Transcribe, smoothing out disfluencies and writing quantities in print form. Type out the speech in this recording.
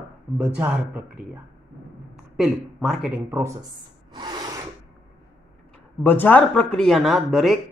બજાર પ્રક્રિયા. પેલું માર્કેટિંગ પ્રોસેસ. બજાર પ્રક્રિયાના દરેક